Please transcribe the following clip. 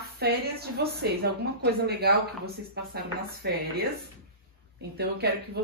Férias de vocês, alguma coisa legal que vocês passaram nas férias. Então eu quero que